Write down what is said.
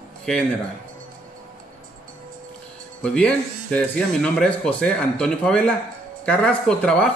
General. Pues bien, te decía, mi nombre es José Antonio Favela Carrasco. Trabajo.